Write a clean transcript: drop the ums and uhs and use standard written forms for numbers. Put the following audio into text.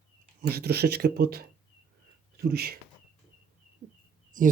Może troszeczkę pod któryś.